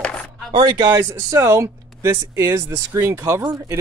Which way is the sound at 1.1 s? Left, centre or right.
Right.